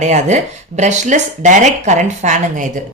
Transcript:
கிடையாது. Brushless direct current ஃபேனுங்க இது.